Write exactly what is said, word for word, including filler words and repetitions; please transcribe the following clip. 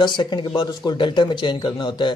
दस सेकंड के बाद उसको डेल्टा में चेंज करना होता है।